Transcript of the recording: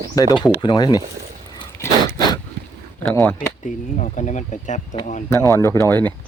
ได้ตัวผู้พี่น้องเอ้ยนี่ กำลังอ่อน ปิดตีนออกกันแล้วมันไปจับตัวอ่อน ยังอ่อนอยู่พี่น้องเอ้ยนี่